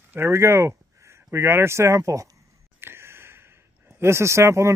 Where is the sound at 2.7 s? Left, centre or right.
Right.